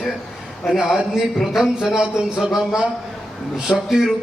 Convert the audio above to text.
અને આજની પ્રથમ સનાતન સભામાં શક્તિરૂપ.